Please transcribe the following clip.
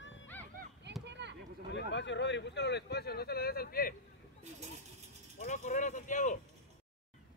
Al espacio, Rodri, búscalo al espacio, no se le des al pie. Ponlo a correr a Santiago.